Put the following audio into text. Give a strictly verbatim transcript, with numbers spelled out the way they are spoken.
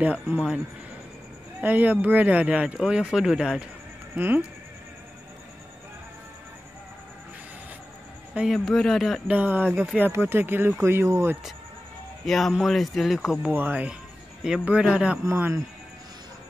That man. Hey, your brother that. Oh, you for do that? Hmm? Hey, your brother that dog. If you protect your little youth, you molest the little boy. Your brother that man.